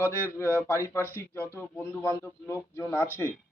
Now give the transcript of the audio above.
আমাদের পারিপার্শ্বিক যত বন্ধু বান্ধব লোকজন আছে।